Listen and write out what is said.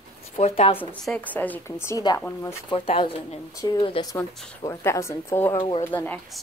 It's 4006, as you can see, that one was 4002, this one's 4004, we're the next.